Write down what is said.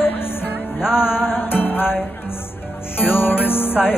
Nights she'll recite.